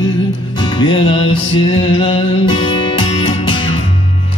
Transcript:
Ik viena siena.